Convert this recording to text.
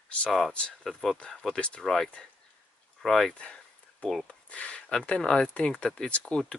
judge that what is the right bulb. And then I think that it's good to